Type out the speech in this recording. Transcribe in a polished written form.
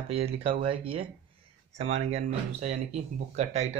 पे ये लिखा हुआ है कि ये सामान्य ज्ञान मंजूषा यानी कि बुक का टाइटल।